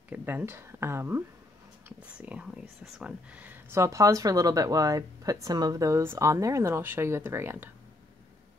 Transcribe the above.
Get bent. Let's see, I'll use this one. So I'll pause for a little bit while I put some of those on there, and then I'll show you at the very end.